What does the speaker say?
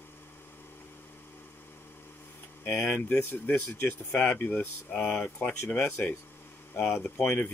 And this is just a fabulous collection of essays. The Point of